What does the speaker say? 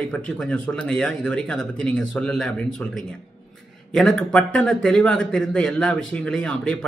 பற்றி கொஞ்சம் சொல்லுங்க ஐயா, இது வரைக்கும் அதை பற்றி நீங்கள் சொல்லலை அப்படின்னு சொல்கிறீங்க. எனக்கு பட்டன தெளிவாக தெரிந்த எல்லா விஷயங்களையும் அப்படியே.